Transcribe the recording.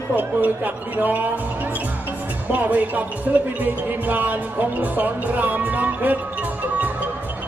ปรบมือจากพี่น้อง มอบให้กับศิลปินในทีมงานของสอนรามน้ำเพชร